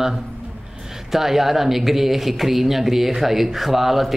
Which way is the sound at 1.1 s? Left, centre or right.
Centre.